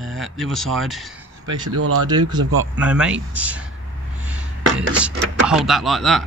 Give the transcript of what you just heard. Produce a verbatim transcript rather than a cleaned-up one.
Uh, the other side, basically all I do, because I've got no mates, is hold that like that.